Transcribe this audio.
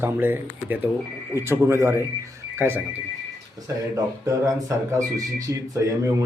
कांबळे इथे तो इच्छुक उमेदवार आहे, काय सांगा तुम्ही? कसं आहे, डॉक्टरांसारखा सुशिक्षित संयमी.